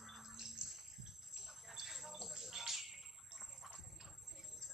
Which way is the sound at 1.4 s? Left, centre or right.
Centre.